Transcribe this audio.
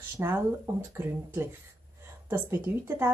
Schnell und gründlich. Das bedeutet auch,